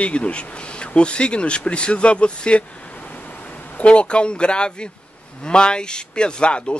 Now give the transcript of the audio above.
Cygnus. O Cygnus precisa você colocar um grave mais pesado, ou